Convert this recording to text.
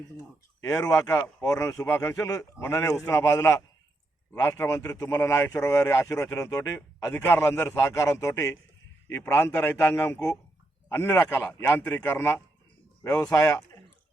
ఏరువాక పౌర్ణమి శుభాకాంక్షలు. మొన్ననే హుస్నాబాద్లో రాష్ట్ర మంత్రి తుమ్మల నాగేశ్వరరావు గారి ఆశీర్వచనంతో, అధికారులందరి సహకారంతో ఈ ప్రాంత రైతాంగంకు అన్ని రకాల యాంత్రీకరణ, వ్యవసాయ